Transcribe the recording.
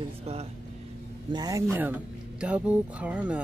But Magnum double caramel.